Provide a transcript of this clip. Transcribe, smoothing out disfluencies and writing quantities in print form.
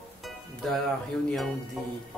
Da reunião de